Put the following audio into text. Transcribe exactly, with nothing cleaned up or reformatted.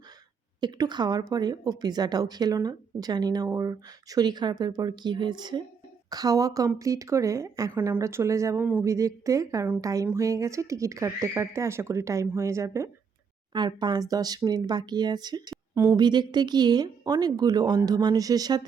একটু খাওয়ার পরে ও পিৎজাটাও খেলো না, জানি না ওর শরীর খারাপের পর কি হয়েছে। খাওয়া কমপ্লিট করে এখন আমরা চলে যাব মুভি দেখতে, কারণ টাইম হয়ে গেছে। টিকিট কাটতে কাটতে আশা করি টাইম হয়ে যাবে, আর পাঁচ দশ মিনিট বাকি আছে। মুভি দেখতে গিয়ে অনেকগুলো অন্ধ মানুষের সাথে।